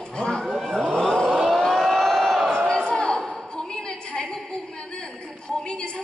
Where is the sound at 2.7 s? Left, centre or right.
Left.